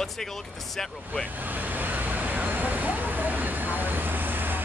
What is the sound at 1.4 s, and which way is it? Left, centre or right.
Vehicle, right.